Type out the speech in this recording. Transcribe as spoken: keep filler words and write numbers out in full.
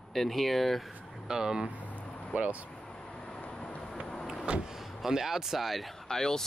In here, um, what else? On the outside, I also